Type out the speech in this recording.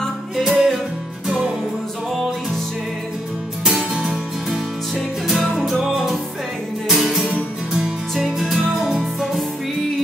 Head, no was all he said. Take a load off Fanny, take a load for free.